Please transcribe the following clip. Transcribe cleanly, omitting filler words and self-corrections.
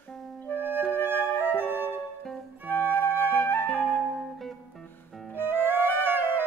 (no speech)